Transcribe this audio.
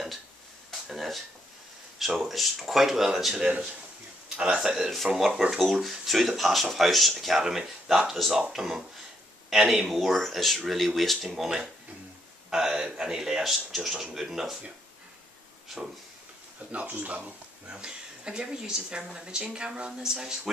In it. So it's quite well insulated. And I think from what we're told through the Passivhaus Academy, that is the optimum. Any more is really wasting money. Any less just isn't good enough. Yeah. So at an optimum level. Yeah. Have you ever used a thermal imaging camera on this house?